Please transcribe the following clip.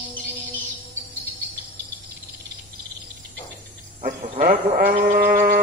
Asyhadu an la.